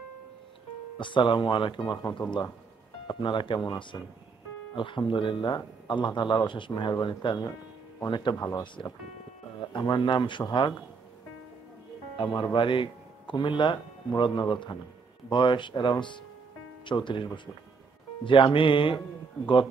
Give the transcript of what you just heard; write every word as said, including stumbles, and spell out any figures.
আসসালামু আলাইকুম রহমতুল্লাহ। আপনারা কেমন আছেন? আলহামদুলিল্লাহ, আল্লাহ তাআলার অশেষ মেহরবানিতে আমি অনেকটা ভালো আছি আলহামদুলিল্লাহ। আমার নাম সোহাগ, আমার বাড়ি কুমিল্লা মুরাদনগর থানা, বয়স অ্যারাউন্ড চৌত্রিশ বছর। যে আমি গত